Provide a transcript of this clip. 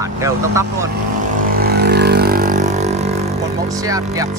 Đều tóc tóc luôn. Một mẫu xe đẹp.